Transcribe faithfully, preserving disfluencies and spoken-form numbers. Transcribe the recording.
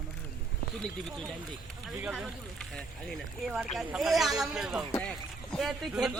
কোন দিক দিবি তুই? ডান দিক। হ্যাঁ, আগে না। এবার এ তুই।